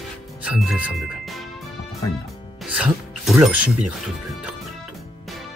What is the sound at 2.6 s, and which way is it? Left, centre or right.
Speech, centre.